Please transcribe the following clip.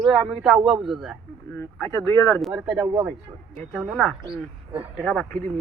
আমি কিতা আউয়া বুঝা যায়? আচ্ছা, 2000 দিমু। আরে তাই আউয়া পাইছো। আচ্ছা, হুনো না। টেকা বাকি দিমু।